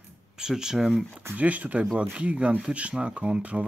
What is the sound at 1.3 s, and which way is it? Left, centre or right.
Speech, right.